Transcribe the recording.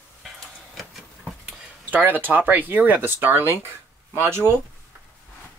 Starting at the top right here, we have the Starlink module.